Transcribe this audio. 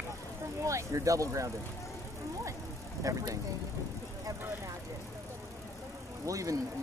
From what? You're double grounded. From what? Everything. Everything you could ever imagine. We'll even.